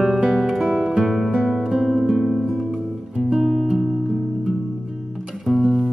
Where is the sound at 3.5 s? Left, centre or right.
Centre.